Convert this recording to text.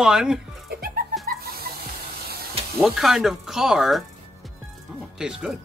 One. What kind of car? Oh, it tastes good.